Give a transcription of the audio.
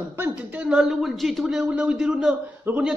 بنت انت النهار الأول جيت ولا يديروا لنا الأغنية.